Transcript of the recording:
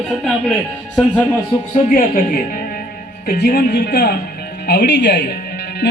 છતાં આપણે સંસારમાં સુખ શોધ્યા કરીએ કે જીવન જીવતા આવડી જાય.